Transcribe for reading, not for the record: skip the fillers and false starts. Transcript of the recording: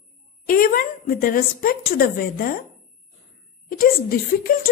Even with respect to the weather, it is difficult to